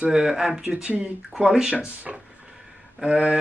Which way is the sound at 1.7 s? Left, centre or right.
Right.